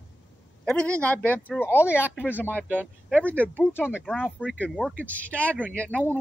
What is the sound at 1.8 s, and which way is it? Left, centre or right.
Speech, centre.